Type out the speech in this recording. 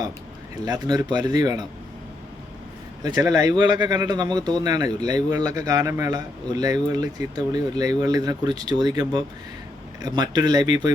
എല്ലാത്തിനും ഒരു പരിധി വേണം. ചില ലൈവുകളൊക്കെ കണ്ടിട്ട് നമുക്ക് തോന്നുകയാണ്, ഒരു ലൈവുകളിലൊക്കെ ഗാനമേള, ഒരു ലൈവുകളിൽ ചീത്തവിളി, ഒരു ലൈവുകളിൽ ഇതിനെക്കുറിച്ച് ചോദിക്കുമ്പോൾ മറ്റൊരു ലൈവിൽ പോയി.